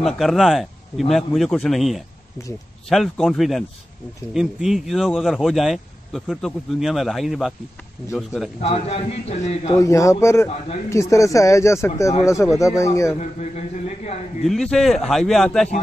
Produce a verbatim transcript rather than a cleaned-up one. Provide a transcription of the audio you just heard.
करना है कि मैं मुझे कुछ नहीं है, जी। Self confidence, in तीन चीजों को अगर हो जाए तो फिर तो कुछ दुनिया में रहा ही नहीं बाकी जो उसको रखे। तो यहाँ पर किस तरह से आया जा सकता है, थोड़ा सा बता पाएंगे आप? दिल्ली से हाईवे आता है।